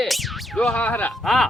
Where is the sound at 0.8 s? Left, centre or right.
Left.